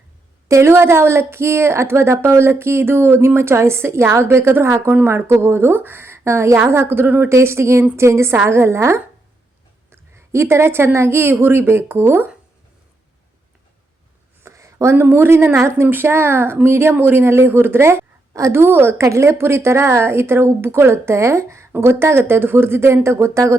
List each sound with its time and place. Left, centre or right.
0.4 s a woman's voice: right
7.3 s speech: right
14.4 s a sound: right
15.0 s a woman's voice: right
18.5 s a woman's voice: right
18.9 s speech: right